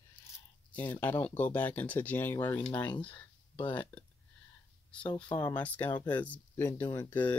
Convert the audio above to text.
And I don't go back until January 9th, but so far my scalp has been doing good.